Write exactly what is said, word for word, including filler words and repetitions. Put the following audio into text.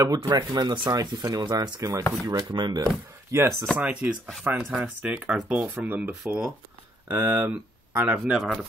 I would recommend the site if anyone's asking, like, would you recommend it? Yes, the site is fantastic. I've bought from them before, um, and I've never had a